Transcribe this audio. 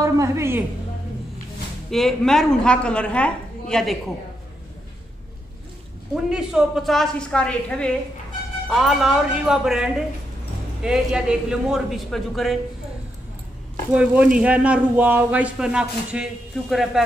और में है ये मैरून हा कलर है, या देखो 1950 इसका रेट है वे। All over Rewa brand. या देख लो, मोर भी इस पर जो करे कोई वो नहीं है, ना रुआ होगा इस पर ना कुछ, क्यों करे।